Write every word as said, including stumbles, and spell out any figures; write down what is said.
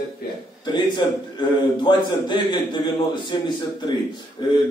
тридцять, е, двадцять дев'ять, дев'яносто, сімдесят три. Е,